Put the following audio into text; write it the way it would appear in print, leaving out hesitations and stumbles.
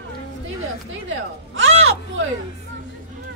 Stay there, stay there. Up, boys!